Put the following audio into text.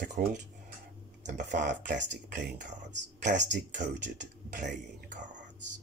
They're called. Number 5, plastic playing cards. Plastic coated playing cards.